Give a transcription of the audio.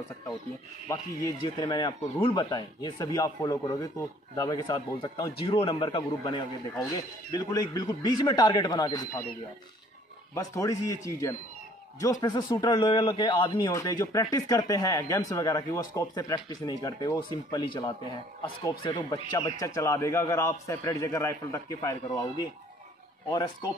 आवश्यकता होती है। बाकी ये जितने मैंने आपको रूल बताए ये सभी आप फॉलो करोगे तो दावे के साथ बोल सकता हूँ 0 नंबर का ग्रुप बना के दिखाओगे, बिल्कुल एक बिल्कुल बीच में टारगेट बना के दिखा दोगे आप। बस थोड़ी सी ये चीज़ है। जो special shooter level के आदमी होते हैं जो प्रैक्टिस करते हैं गेम्स वगैरह की, वो स्कोप से प्रैक्टिस नहीं करते, वो सिंपल ही चलाते हैं। स्कोप से तो बच्चा बच्चा चला देगा अगर आप सेपरेट जगह राइफल रख के फायर करवाओगे। और स्कोप।